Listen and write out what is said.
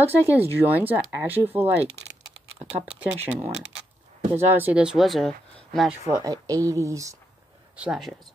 Looks like his joints are actually for like a competition one. Because obviously this was a match for an 80s slashers.